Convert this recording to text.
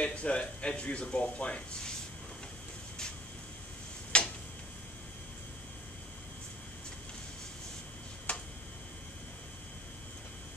Get edge views of both planes.